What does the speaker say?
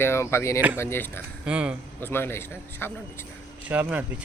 15 ఏళ్ళు బంద్ చేసిన, ఉస్మానియాలో వేసిన, షాప్ నడిపించిన. షాప్ నడిపించి.